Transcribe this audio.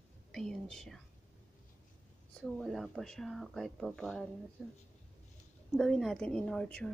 Ayun siya. So, wala pa siya kahit pa paano. So, gawin natin, i-nurture.